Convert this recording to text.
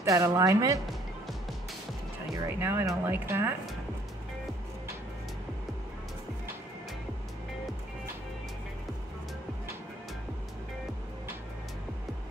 That alignment. I can tell you right now, I don't like that.